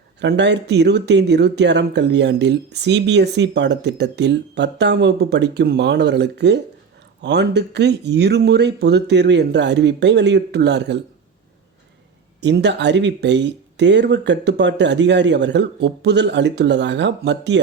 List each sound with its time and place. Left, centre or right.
0.2 s speech: right
12.4 s speech: right